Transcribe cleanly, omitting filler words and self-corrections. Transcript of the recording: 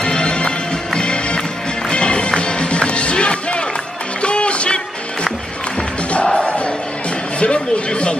白田仁。背番号13。